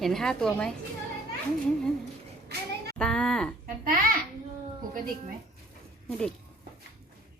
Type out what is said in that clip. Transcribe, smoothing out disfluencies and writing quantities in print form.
เห็นห้าตัวไหม ตา กันต้า หูกระดิกไหม ไม่ดิก